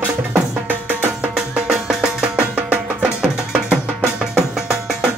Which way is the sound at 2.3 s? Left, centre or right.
Right.